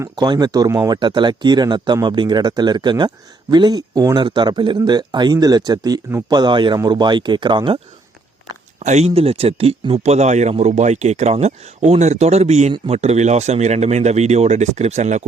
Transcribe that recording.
கோயம்புத்தூர் மாவட்டத்தில் கீரநத்தம் அப்படிங்கிற இடத்துல இருக்குங்க. விலை ஓனர் தரப்பிலிருந்து 5,30,000 ரூபாய் கேட்குறாங்க. 5,30,000 ரூபாய் கேட்குறாங்க. ஓனர் தொடர்பு எண் மற்றும் விலாசம் இரண்டுமே இந்த வீடியோவோட டிஸ்கிரிப்ஷனில்.